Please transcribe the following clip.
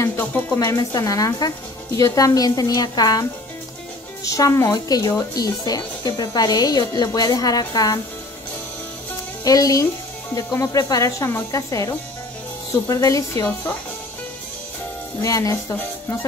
Antojo comerme esta naranja. Y yo también tenía acá chamoy que yo hice, que preparé. Yo les voy a dejar acá el link de cómo preparar chamoy casero. Súper delicioso. Vean esto. No se